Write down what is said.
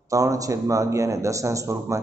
3 છેદમાં 11ને દશાંશ સ્વરૂપમાં.